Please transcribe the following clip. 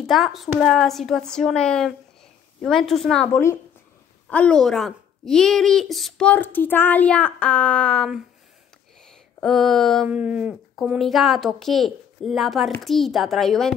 Sulla situazione Juventus-Napoli. Allora, ieri Sportitalia ha comunicato che la partita tra Juventus